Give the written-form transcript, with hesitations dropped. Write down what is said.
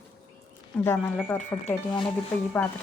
ഇതാ നല്ല പെർഫെക്റ്റായിട്ട് ഞാനിതിപ്പോൾ ഈ പാത്രത്തിൽ.